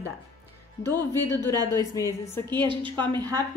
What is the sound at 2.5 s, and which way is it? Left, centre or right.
Speech, centre.